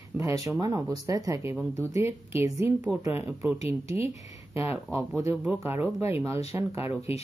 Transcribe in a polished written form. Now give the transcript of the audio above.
ভাসমান অবস্থায় থাকে এবং দুধের কেজিন প্রোটিনটি অপদ্রব্য কারক বা ইমালশন কারক।